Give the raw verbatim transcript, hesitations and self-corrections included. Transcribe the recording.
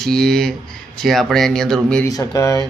છીએ, જે આપણે એની અંદર ઉમેરી શકાય.